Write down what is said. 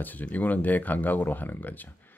이거는 내 감각으로 하는 거죠.